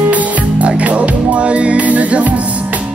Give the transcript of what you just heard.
Accorde-moi une danse.